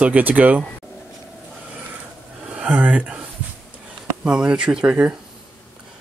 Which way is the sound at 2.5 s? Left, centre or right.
Centre.